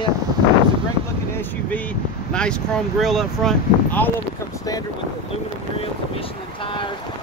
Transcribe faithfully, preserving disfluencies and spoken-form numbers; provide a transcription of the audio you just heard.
It's a great looking S U V, nice chrome grille up front. All of them come standard with aluminum rims and Michelin tires.